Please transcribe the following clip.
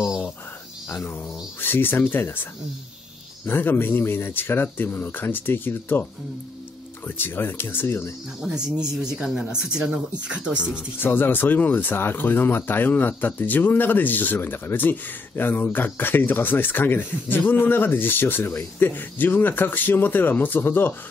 う、不思議さみたいなさ、何か目に見えない力っていうものを感じて生きると、これ違うような気がするよね。同じ24時間ならそちらの生き方をして生きていきたい。そう、だからそういうものでさ、こういうのもあった、ああいうのもあったって自分の中で実証すればいいんだから、別に、学会とかそんな人関係ない。自分の中で実証すればいい。で、自分が確信を持てば持つほど、